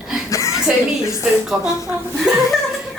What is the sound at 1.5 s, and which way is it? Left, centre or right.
Speech, centre.